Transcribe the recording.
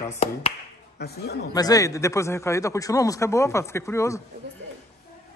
Assim. Assim ou não? Mas aí, depois da recaída, continua, a música é boa, pá, fiquei curioso. Eu gostei.